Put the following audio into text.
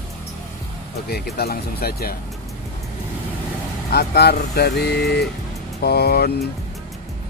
Oke, kita langsung saja. Akar dari pohon.